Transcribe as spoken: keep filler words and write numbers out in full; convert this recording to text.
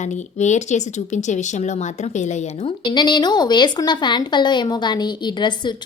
కానీ వేర్ చేసి చూపించే విషయంలో మాత్రం ఫెయిల్ అయ్యాను. నిన్న నేను వేసుకున్న ప్యాంట్ వల్ల ఏమో కానీ ఈ డ్రెస్.